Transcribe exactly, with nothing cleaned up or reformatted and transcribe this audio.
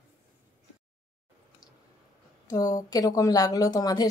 তো কীরকম লাগলো তোমাদের?